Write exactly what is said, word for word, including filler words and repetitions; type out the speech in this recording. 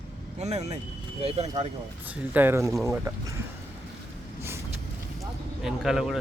ఉన్నాయి ఉన్నాయి ఇది అయిపోయిన కాడికి. సిల్ టైర్ ఉంది ముంగట, వెనకాల కూడా.